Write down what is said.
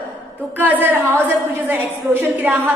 तुका जर हांव जर तुजें जर एक्सप्लोशन कितें आहा.